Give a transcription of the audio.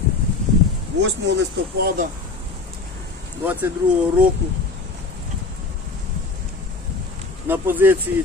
8 листопада 22 року на позиції.